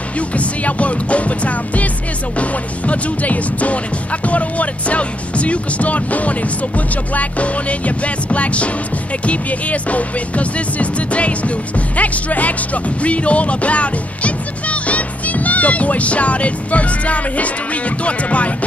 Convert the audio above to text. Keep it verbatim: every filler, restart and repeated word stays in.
You can see I work overtime. This is a warning. A due day is dawning. I thought I ought to tell you so you can start mourning. So put your black on and your best black shoes and keep your ears open, cause this is today's news. Extra, extra, read all about it. It's about M C Lyte. The boy shouted, first time in history you thought to buy a